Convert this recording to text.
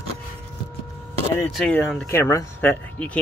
I did say on the camera that you